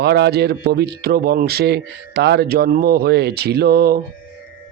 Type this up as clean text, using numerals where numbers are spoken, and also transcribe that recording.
মহারাজের পবিত্র বংশে তার জন্ম হয়েছিল।